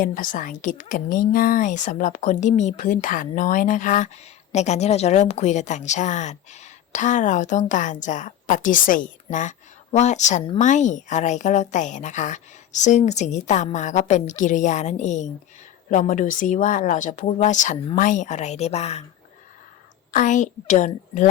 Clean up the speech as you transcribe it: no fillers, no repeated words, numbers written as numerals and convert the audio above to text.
นภาษาอังกฤษกันง่ายๆสำหรับคนที่มีพื้นฐานน้อยนะคะในการที่เราจะเริ่มคุยกับต่างชาติ ถ้าเราต้องการจะปฏิเสธนะ ว่าฉันไม่อะไรก็แล้วแต่นะคะซึ่งสิ่งที่ตามมาก็เป็นกริยานั่นเอง ลองมาดูซิว่าเราจะพูดว่าฉันไม่อะไรได้บ้าง I don't.